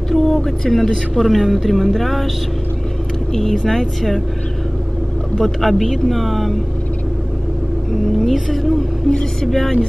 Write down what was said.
Трогательно, до сих пор у меня внутри мандраж. И, знаете, вот обидно не за себя, не